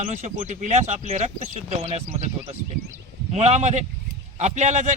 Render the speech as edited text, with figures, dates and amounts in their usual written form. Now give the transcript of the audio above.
अनुष्यपोटी पिल्यास आपले रक्त शुद्ध होण्यास मदत होत असते. मुळामध्ये आपल्याला जर